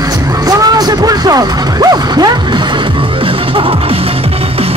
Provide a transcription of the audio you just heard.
¿Cómo va ese pulso? ¿Bien?